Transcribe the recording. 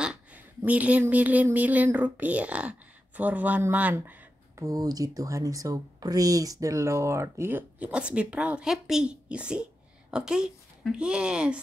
Million, million, million rupiah for one month. Puji Tuhan, so praise the Lord. You must be proud, happy, you see? Okay? Yes.